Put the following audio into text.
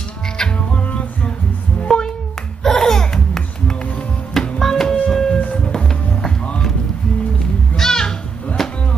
Boing.